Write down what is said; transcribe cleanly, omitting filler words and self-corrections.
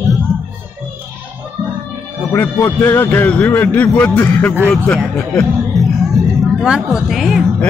अपने पोते का खेल सी बेटी, पोते पोते। तुम्हारे पोते हैं?